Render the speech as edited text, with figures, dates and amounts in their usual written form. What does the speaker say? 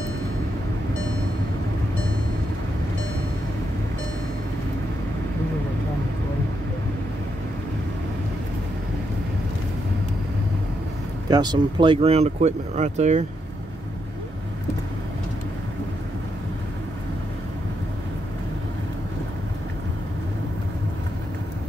Got some playground equipment right there.